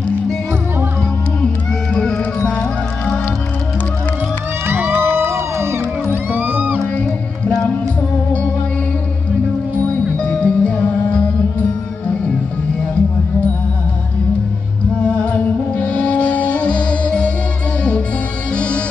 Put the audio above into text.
ได้ร่วมสืบสาน ขอให้เราสวยรำสวยด้วยจิตวิญญาณ ให้เสียงหวานหวาน ผ่านหู ผู้ฟัง